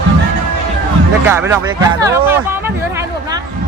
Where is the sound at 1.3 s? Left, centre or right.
Centre.